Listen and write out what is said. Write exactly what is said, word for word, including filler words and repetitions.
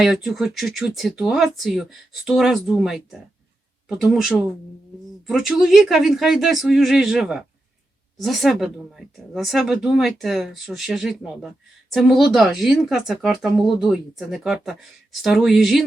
Цю хоч чуть-чуть ситуацію, сто раз думайте. Тому що про чоловіка він хай йде свою життя живе. За себе думайте. За себе думайте, що ще жити треба. Це молода жінка, це карта молодої, це не карта старої жінки.